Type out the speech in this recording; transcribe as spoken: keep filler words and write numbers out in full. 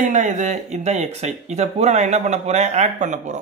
என்ன இது? இதுதான் எக்ஸ்ஐ. இதை பூரா நான் என்ன பண்ண போகிறேன்? ஆட் பண்ண போகிறோம்.